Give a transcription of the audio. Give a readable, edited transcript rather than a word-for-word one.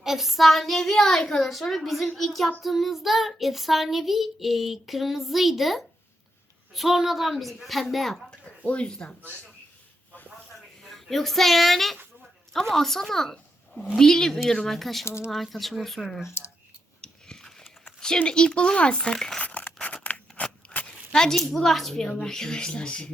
Efsanevi arkadaşlar. Bizim ilk yaptığımızda efsanevi kırmızıydı. Sonradan biz pembe yaptık. O yüzden. Yoksa yani ama Asana bilmiyorum arkadaşlar. Ama arkadaşıma soruyorum. Şimdi ilk bunu mu açsak? Bence ilk bunu açmayalım arkadaşlar.